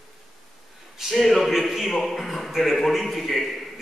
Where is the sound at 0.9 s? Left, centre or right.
Centre.